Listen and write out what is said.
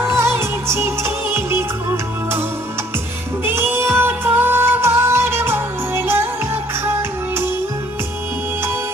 চিঠি লিখো, দিও তোমার মালা খানি।